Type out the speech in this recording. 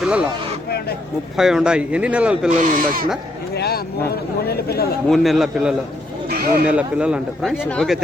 పిల్లలు 30 ఉన్నాయి. ఎన్ని నెలల పిల్లలు ఉండొచ్చునా? 3 నెలల పిల్లలు. 3 నెలల పిల్లలు. 3 నెలల పిల్లలు అంటే ఫ్రెండ్స్. ఓకే.